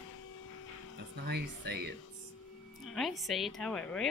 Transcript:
That's not how you say it. I say it however I